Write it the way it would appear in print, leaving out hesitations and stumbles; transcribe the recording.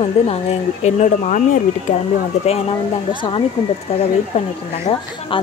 வந்து நாங்கள் என்னோடய மாமியார் வீட்டுக்கு கிளம்பி வந்துட்டேன். ஏன்னா வந்து அங்கே சாமி கும்பிட்றதுக்காக வெயிட் பண்ணிட்டு இருந்தாங்க.